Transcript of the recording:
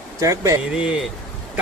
Jerkbait นี่